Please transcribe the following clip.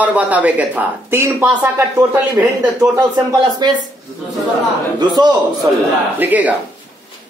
और बतावे के था, तीन पासा का total event, total sample space 216 लिखेगा।